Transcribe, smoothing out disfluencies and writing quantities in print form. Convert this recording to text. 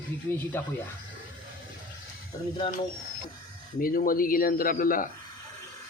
Frequency टाकूया. तर मित्रांनो, मेनूमध्ये गेल्यानंतर आपल्याला.